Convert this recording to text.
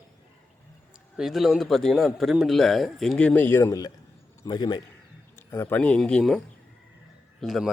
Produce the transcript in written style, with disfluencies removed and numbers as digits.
இப்போ இதில் வந்து பார்த்திங்கன்னா பிரமிடில் எங்கேயுமே ஈரம் இல்லை, மகிமை. அந்த பனி எங்கேயுமே இந்த மாதிரி.